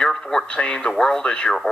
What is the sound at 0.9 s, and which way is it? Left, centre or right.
Speech, centre.